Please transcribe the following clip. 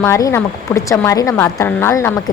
மாதிரி நமக்கு பிடிச்ச மாதிரி நம்ம அத்தனை நாள் நமக்கு.